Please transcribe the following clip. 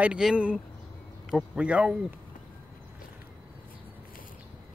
Again. Off we go.